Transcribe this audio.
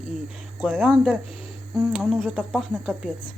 І коріандр. Воно вже так пахне, капець.